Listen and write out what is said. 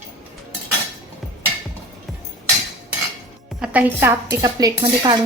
आता ही काप एका प्लेटमध्ये काढून.